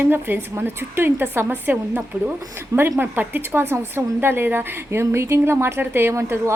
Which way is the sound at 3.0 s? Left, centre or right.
Right.